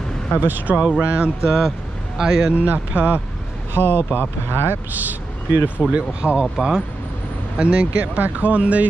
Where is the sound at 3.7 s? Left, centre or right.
Left.